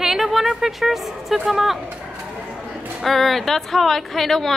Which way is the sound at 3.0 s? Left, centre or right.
Centre.